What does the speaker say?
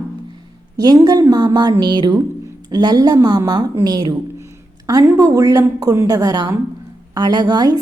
எங்கள் மாமா நேரு, நல்ல மாமா நேரு, அன்பு உள்ளம் கொண்டவராம், அழகாய்.